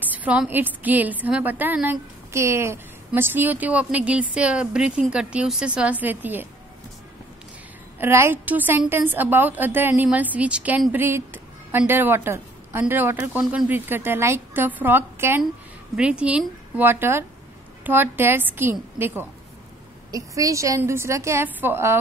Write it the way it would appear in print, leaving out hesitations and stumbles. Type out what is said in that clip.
From its gills. हमें पता है ना कि मछली होती है वो अपने गिल्स से ब्रीथिंग करती है, उससे श्वास लेती है। Write two sentence about other animals which can breathe under water. Under water कौन कौन ब्रीथ करता है? Like the frog can breathe in water through their skin. देखो एक फिश एंड दूसरा क्या है?